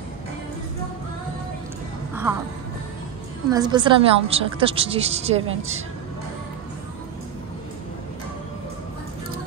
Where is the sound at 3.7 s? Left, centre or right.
Centre.